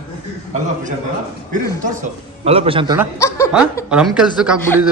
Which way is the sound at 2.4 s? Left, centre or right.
Right.